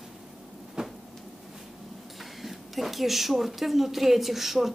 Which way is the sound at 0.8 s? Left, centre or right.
Centre.